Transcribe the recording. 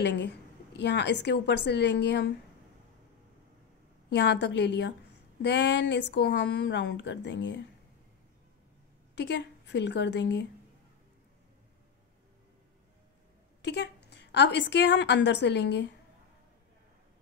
लेंगे, यहाँ इसके ऊपर से लेंगे हम, यहाँ तक ले लिया। Then इसको हम राउंड कर देंगे, ठीक है, फिल कर देंगे, ठीक है। अब इसके हम अंदर से लेंगे।